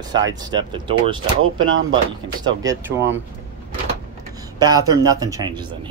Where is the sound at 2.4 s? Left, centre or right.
Centre.